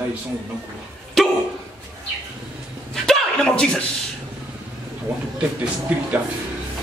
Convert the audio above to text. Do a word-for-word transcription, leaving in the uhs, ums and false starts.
Your son will not grow. Two. Die in the name of Jesus. I want to take the spirit that.